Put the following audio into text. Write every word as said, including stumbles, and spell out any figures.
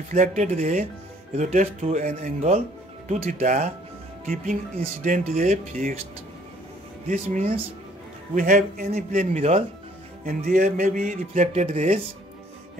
Reflected ray rotates through an angle two theta, keeping incident ray fixed. This means we have any plane mirror and there may be reflected rays.